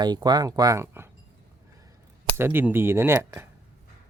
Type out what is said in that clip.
กว้างกว้าง แล้วดินดีนะเนี่ย